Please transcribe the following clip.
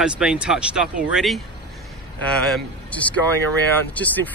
Has been touched up already. Just going around, just in